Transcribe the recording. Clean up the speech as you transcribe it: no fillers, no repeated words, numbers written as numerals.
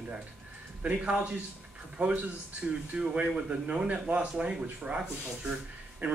Act. Then Ecologies proposes to do away with the no net loss language for aquaculture and